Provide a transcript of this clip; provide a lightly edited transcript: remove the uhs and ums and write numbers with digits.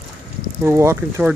We're walking toward